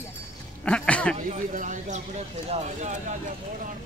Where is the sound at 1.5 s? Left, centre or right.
Right.